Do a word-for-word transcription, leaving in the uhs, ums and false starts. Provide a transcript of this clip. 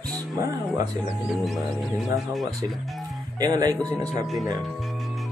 Mahahawa sila. Hindi mo ma- mahahawa sila. Kaya nga lagi ko sinasabi na.